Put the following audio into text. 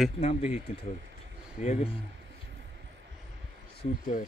Хамбын хийдийн тойрог. Яг л сүүлдээ.